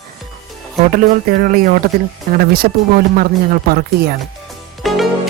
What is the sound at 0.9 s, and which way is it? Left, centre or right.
Speech, right.